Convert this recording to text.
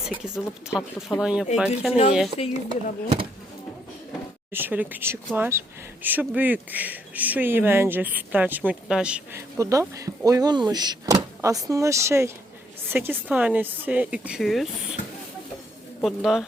8 alıp tatlı falan yaparken iyi. İşte 100 lira bu. Şöyle küçük var. Şu büyük. Şu iyi bence. Sütlaç, mütlaç. Bu da uygunmuş. Aslında şey 8 tanesi 200. Bu da.